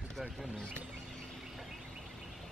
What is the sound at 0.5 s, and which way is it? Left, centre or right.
Chirp, left.